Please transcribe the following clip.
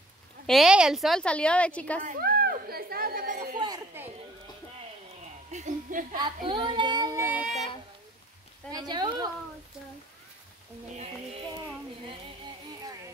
¡Ey! El sol salió, ve, chicas. ¡Está fuerte! ¡Apúrele!